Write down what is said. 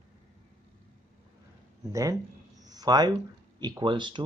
Then 5 equals to.